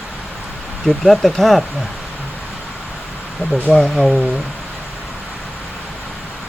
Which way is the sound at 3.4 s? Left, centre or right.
Left.